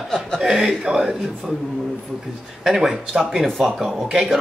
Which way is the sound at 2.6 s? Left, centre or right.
Centre.